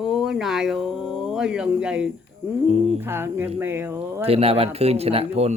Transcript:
យ นายអើយ លងយាយ ខាងនេះមេអើយ ធ្វើណាបានឃើញชนะพล